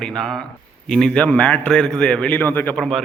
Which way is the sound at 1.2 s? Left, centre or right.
Centre.